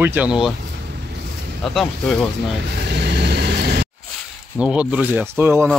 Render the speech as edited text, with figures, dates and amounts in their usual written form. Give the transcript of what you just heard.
Вытянуло. А там кто его знает. Ну вот, друзья, стоило нам.